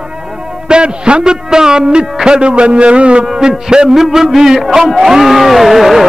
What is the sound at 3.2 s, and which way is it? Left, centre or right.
Music, centre.